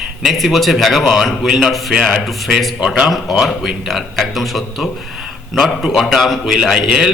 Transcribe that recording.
Next কি বলছে? Vagabond will not fear to face autumn or winter, একদম সত্য। Not to autumn will I yield.